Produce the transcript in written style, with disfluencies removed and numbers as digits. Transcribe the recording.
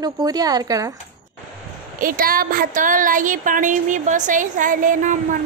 ପୁରୀ ଆର୍ କାଣା। ଇଟା ଭାତ ଲାଗି ପାଣି ବି ବସେଇ ସାରିଲେନ ମୋର୍।